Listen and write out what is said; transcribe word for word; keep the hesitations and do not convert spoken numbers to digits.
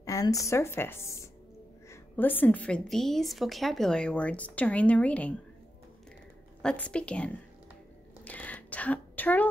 and surface. Listen for these vocabulary words during the reading. Let's begin. T- Turtle.